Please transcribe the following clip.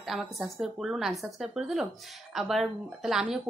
আমাকে সাবস্ক্রাইব করলো না, আনসাবস্ক্রাইব করে দিলো, আবার তাহলে আমিও।